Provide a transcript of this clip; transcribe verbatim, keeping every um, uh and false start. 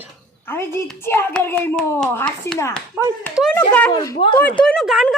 আমি জিতছি আগের গেম, হারছি না। ওই তুই নো গান তুই তুই নো গান।